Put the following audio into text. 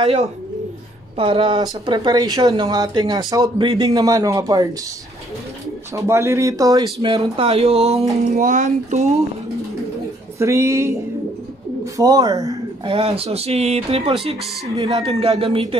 Tayo para sa preparation ng ating south breeding naman, mga pards. So bali rito is meron tayong 1, 2, 3, 4. Ayan, so si 666 hindi natin gagamitin.